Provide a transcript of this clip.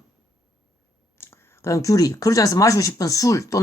그다음 규리, 크루즈에서 마시고 싶은 술 또는.